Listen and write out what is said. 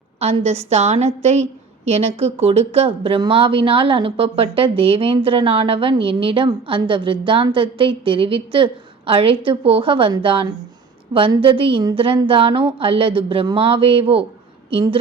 அந்த ஸ்தானத்தை எனக்கு கொடுக்க பிரம்மாவினால் அனுப்பப்பட்ட தேவேந்திரனானவன் என்னிடம் அந்த விருத்தாந்தத்தை தெரிவித்து அழைத்து போக வந்தான். வந்தது இந்திரன்தானோ அல்லது பிரம்மாவேவோ?